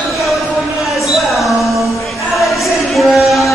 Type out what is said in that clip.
California as well, Alexandra.